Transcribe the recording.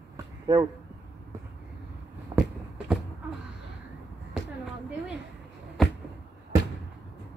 Out. Oh, I don't know what I'm doing.